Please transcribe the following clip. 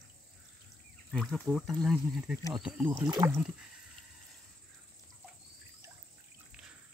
Ini putar lagi ini dia. Luar itu nanti.